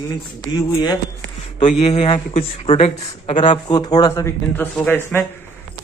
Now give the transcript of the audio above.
Link दी हुई है। तो ये है यहाँ के कुछ प्रोडक्ट्स, अगर आपको थोड़ा सा भी इंटरेस्ट होगा इसमें।